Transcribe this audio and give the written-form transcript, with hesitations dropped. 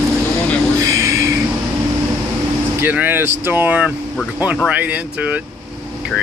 The one that works. It's getting ready to storm. We're going right into it.